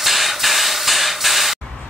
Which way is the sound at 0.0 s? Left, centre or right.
Centre.